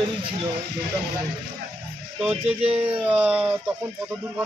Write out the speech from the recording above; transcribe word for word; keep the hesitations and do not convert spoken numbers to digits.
ছিল যোগদান করে। তো হচ্ছে যে আহ, তখন পথ দুর্ঘটনা।